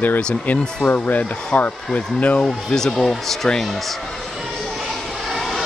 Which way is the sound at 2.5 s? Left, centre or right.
Centre.